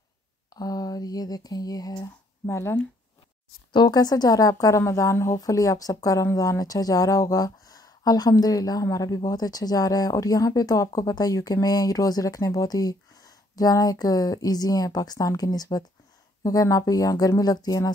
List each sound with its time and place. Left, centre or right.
0.6 s speech: left
2.4 s speech: left
3.7 s speech: left
5.4 s speech: left